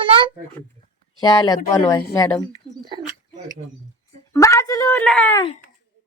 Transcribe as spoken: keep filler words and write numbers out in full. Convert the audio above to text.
ह्या आल्यात बोलवाय मॅडम. बाजूला ना.